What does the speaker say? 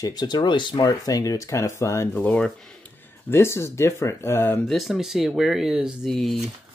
Shape. So it's a really smart thing to do. It's kind of fun, velour. This is different. This, let me see, where is the...